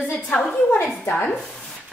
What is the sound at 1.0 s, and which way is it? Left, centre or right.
Speech, left.